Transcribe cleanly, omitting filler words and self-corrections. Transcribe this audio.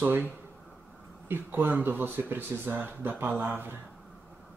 E quando você precisar da palavra.